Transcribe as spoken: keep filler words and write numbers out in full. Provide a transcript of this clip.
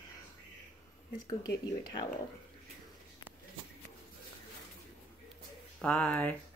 Let's go get you a towel. Bye.